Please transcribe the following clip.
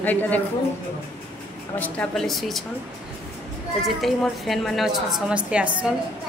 ଏଇଟା ଦେଖୁନ୍, ଆମର ଷ୍ଟାଫ୍ ବାଲେ ଶୁଇଛନ୍। ତ ଯେତେ ବି ମୋର୍ ଫ୍ରେଣ୍ଡ ମାନେ ଅଛନ୍, ସମସ୍ତେ ଆସୁନ୍।